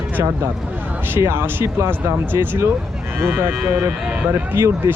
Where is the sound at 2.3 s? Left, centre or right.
Right.